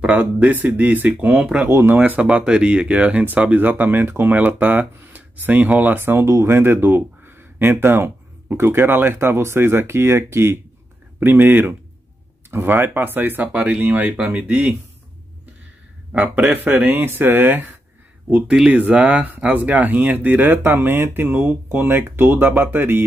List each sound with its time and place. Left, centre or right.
0.1 s speech: centre
1.7 s speech: right
2.0 s speech: right
2.2 s speech: centre; by 6.2 s right
6.2 s speech: right
6.5 s speech: right
16.1 s speech: centre